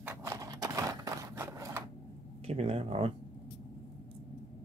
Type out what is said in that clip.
Keeping that on.